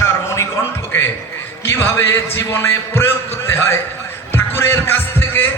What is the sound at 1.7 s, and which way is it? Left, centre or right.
Speech, left.